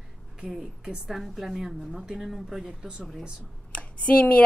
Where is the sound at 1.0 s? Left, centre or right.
Centre.